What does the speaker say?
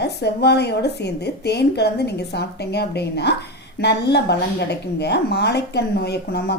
செவ்வாழையோடு சேர்ந்து தேன் கலந்து நீங்கள் சாப்பிட்டீங்க அப்படின்னா நல்ல பலன் கிடைக்குங்க. மாலைக்கண் நோயை குணமாக்க.